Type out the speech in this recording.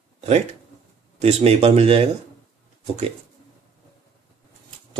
Right. तो इसमें एक बार मिल जाएगा, ओके। तो।